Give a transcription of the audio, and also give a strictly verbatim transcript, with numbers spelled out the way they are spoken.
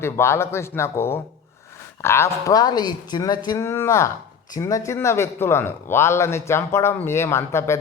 బాలకృష్ణకు after all ఈ చిన్న చిన్న చిన్న చిన్న వ్యక్తులను వాళ్ళని చంపడం ఏమంత పెద్ద.